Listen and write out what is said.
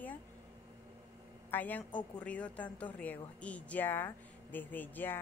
Hayan ocurrido tantos riesgos y ya, desde ya.